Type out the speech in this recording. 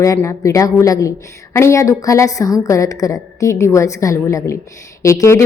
डोळ्यांना पीडा होऊ लागली आणि या दुःखाला सहन करत करत ती दिवस घालवू लागली. एके.